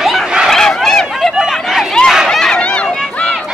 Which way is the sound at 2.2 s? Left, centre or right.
Centre.